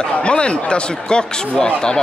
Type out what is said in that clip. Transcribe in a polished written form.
Mä olen tässä nyt 2 vuotta.